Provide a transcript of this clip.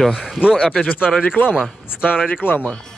Ну, опять же, старая реклама. Старая реклама.